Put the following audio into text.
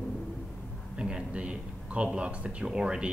Again, the code blocks that you already